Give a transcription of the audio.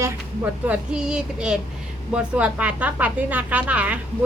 บทสวดที่ 21 บทสวดปัตตปัตตินาคาถา